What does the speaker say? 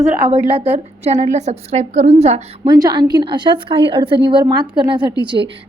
जर आवडला तर चॅनलला सबस्क्राईब करून जा, म्हणजे आणखीन अशाच काही अडचणीवर मात करण्यासाठीचे.